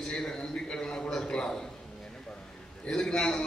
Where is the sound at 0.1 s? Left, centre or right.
Centre.